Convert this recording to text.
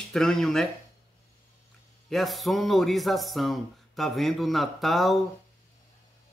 Estranho, né? É a sonorização. Tá vendo? Natal.